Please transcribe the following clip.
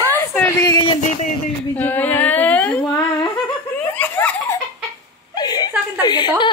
Sige, ganyan dito. Ito yung video mo. Ayan. Ito yung video mo, ah. Sa akin talaga to?